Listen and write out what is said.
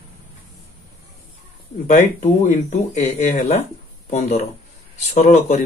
By 2 into a, a ହେଲା 15। ସରଳ।